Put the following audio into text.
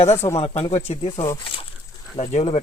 కదా, సో మనకు పనికి వచ్చింది. సో ఇలా జేబులో.